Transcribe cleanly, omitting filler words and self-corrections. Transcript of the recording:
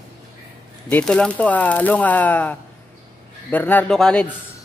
Dito lang to, along Bernardo College.